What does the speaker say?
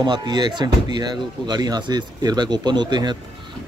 आती है, एक्सीडेंट होती है तो गाड़ी यहाँ से एयरबैग ओपन होते हैं।